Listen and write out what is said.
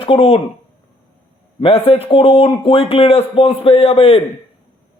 করুন, মেসেজ করুন, quickly response পেয়ে যাবেন।